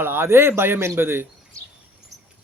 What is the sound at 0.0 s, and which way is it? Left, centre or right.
Speech, right.